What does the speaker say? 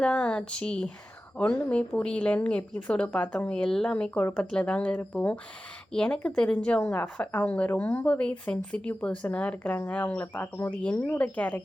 தான் ஆச்சு, ஒன்றுமே புரியலன்னு எபிசோடை பார்த்தவங்க எல்லாமே குழப்பத்தில் தாங்க இருப்போம். எனக்கு தெரிஞ்சு அவங்க ரொம்பவே சென்சிட்டிவ் பர்சனாக இருக்கிறாங்க. அவங்கள பார்க்கும்போது என்னோடய கேரக்டர்.